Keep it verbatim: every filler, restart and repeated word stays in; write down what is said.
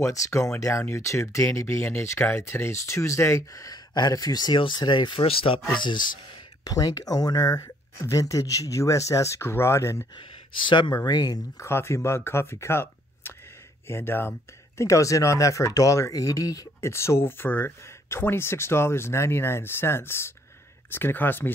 What's going down, YouTube? Danny B N H Guy. Today's Tuesday. I had a few sales today. First up is this Plank Owner Vintage U S S Grodan Submarine Coffee Mug, Coffee Cup. And um, I think I was in on that for a dollar eighty. It sold for twenty-six dollars and ninety-nine cents. It's gonna cost me